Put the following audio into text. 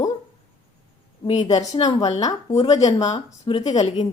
మీ దర్శనం వల్ల పూర్వజన్మ స్మృతి కలిగింది.